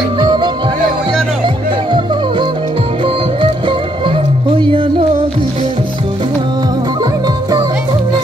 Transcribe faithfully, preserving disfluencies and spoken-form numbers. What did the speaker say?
Oyano.